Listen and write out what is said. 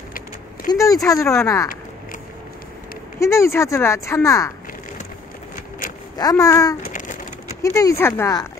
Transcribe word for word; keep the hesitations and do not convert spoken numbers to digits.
흰둥이 찾으러 가나? 흰둥이 찾으러 찾나? 까마 흰둥이 찾나?